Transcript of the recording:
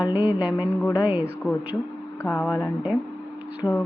మళ్ళీ లెమన్ కూడా వేసుకోవచ్చు కావాలంటే. స్లో.